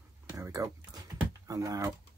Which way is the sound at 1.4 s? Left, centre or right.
Right.